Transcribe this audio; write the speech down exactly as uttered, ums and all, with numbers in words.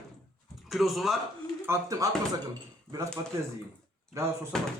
Kilosu var. Attım, atma sakın. Biraz patates yiyeyim. Biraz sosa batır.